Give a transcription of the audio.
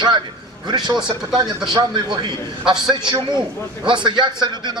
Вирішилося питання державної ваги. А все чому? Власне, як ця людина